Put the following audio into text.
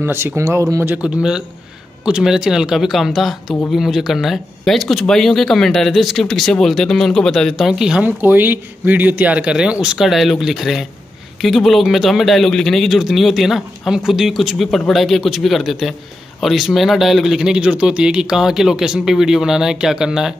करना सीखूंगा। और मुझे खुद में कुछ मेरे चैनल का भी काम था तो वो भी मुझे करना है। गाइस कुछ भाइयों के कमेंट आ रहे थे स्क्रिप्ट किसे बोलते हैं, तो मैं उनको बता देता हूँ कि हम कोई वीडियो तैयार कर रहे हैं उसका डायलॉग लिख रहे हैं, क्योंकि ब्लॉग में तो हमें डायलॉग लिखने की जरूरत नहीं होती है ना, हम खुद ही कुछ भी पटपटा के कुछ भी कर देते हैं। और इसमें ना डायलॉग लिखने की जरूरत होती है कि कहाँ के लोकेशन पे वीडियो बनाना है, क्या करना है।